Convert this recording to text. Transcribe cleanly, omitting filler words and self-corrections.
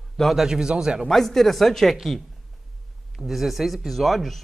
Da Divisão Zero. O mais interessante é que 16 episódios.